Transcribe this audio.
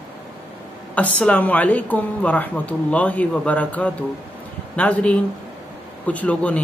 अस्सलामु अलैकुम वरहमतुल्लाहि वबरकातुहू। नाज़रीन, कुछ लोगों ने।